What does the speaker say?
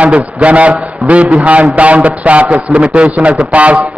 Is Gunner. Way behind down the track is Limitation as the pass.